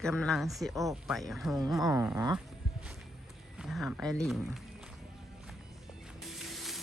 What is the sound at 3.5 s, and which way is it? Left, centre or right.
Speech, centre.